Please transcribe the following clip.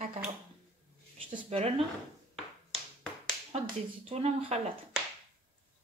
هكا هو باش تصبر لنا. نحط زيت زيتونه ونخلطها.